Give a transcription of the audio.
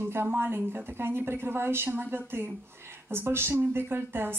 Маленькая, такая не прикрывающая наготы, с большими декольте.